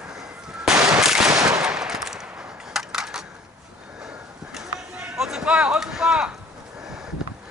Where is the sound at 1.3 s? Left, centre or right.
Right.